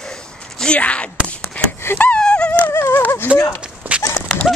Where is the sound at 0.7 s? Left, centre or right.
Left.